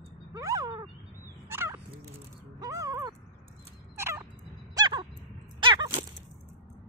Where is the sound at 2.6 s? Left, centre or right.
Centre.